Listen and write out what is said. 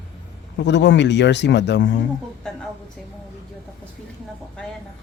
Ano ko do familiar si madam ha? Mo ko tan-aw gud sa imong video tapos feeling na ko kaya na.